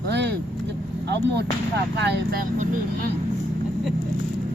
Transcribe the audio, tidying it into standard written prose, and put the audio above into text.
เฮ้ย เอาหมดขาไก่แบ่งคนอื่นมั่ง